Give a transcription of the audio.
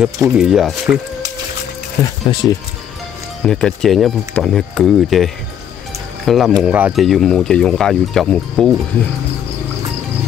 Bù lì giả sư cái gì nè cái chế nhá bù toàn cái cứ chế làm một ga chế dùng mù chế dùng ga dùng chọn một bù.